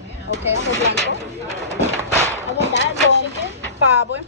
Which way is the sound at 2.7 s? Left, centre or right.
Left.